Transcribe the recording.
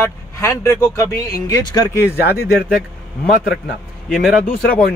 Hand brake को कभी engage करके ज्यादा देर तक मत रखना, ये मेरा दूसरा पॉइंट।